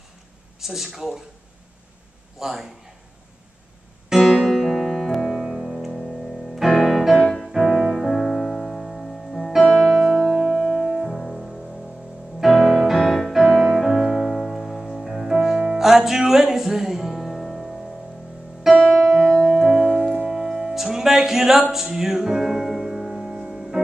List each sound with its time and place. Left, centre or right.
0.6 s speech: centre
2.4 s speech: centre
4.1 s piano: centre
6.8 s music: centre
9.8 s music: centre
12.4 s music: centre
13.0 s music: centre
18.7 s music: centre
19.4 s piano: centre
19.8 s music: centre